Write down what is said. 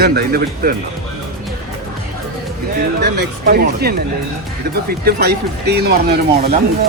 ഇതുണ്ട്, ഇതിന്റെ വിട്ട് കണ്ടോ? ഇതിന്റെ നെക്സ്റ്റ് മോഡൽ ഇതിപ്പോ ഫിറ്റ് 550 എന്ന് പറഞ്ഞ ഒരു മോഡലാണ്.